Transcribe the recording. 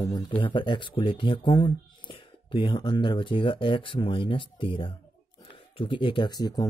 तो यहाँ पर x को लेते हैं कॉमन, तो यहाँ अंदर बचेगा x minus 13, चूँकि एक x ये कॉमन।